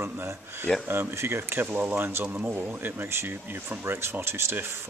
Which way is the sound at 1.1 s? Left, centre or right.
Right.